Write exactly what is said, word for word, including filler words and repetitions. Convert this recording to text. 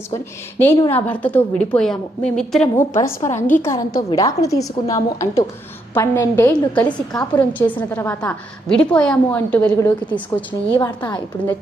చేసుకొని నేను నా భర్తతో విడిపోయాము, మేమిద్దరము పరస్పర అంగీకారంతో విడాకులు తీసుకున్నాము అంటూ పన్నెండేళ్లు కలిసి కాపురం చేసిన తర్వాత విడిపోయాము అంటూ వెలుగులోకి తీసుకొచ్చిన ఈ వార్త ఇప్పుడు.